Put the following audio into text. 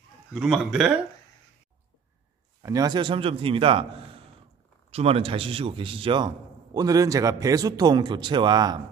누르면 안 돼? 안녕하세요, 점점팀입니다. 주말은 잘 쉬시고 계시죠? 오늘은 제가 배수통 교체와